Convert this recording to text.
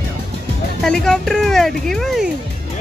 Helicopter में बैठ गई भाई।